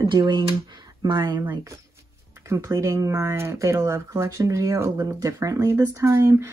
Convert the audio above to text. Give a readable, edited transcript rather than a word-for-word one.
Doing my, like, completing my Fatal Love collection video a little differently this time.